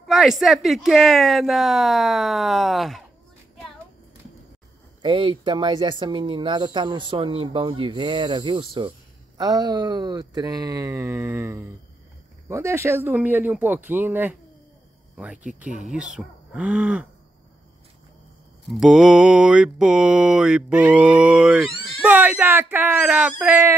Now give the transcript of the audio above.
Vai ser pequena! Eita, mas essa meninada tá num soninho bom de vera, viu, só? Ô, trem! Vamos deixar eles dormir ali um pouquinho, né? Uai, que que é isso? Boi, boi, boi! Boi da cara preta!